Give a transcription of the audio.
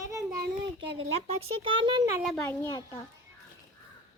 പേരെന്താണെന്ന് എനിക്കറിയില്ല, പക്ഷെ കാണാൻ നല്ല ഭംഗിയാട്ടോ.